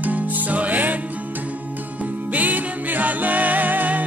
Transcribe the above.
סואן בי מהלב.